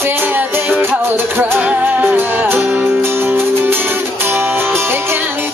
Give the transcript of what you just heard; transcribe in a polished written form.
Yeah, they call it a crime. They can.